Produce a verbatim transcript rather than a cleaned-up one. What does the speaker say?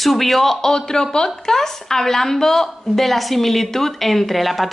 Subió otro podcast hablando de la similitud entre la